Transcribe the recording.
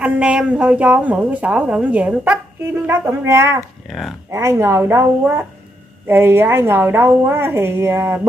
Anh em thôi cho ông mượn cái sổ rồi ông về ông tách cái miếng đất ông ra. Ai ngờ đâu á thì.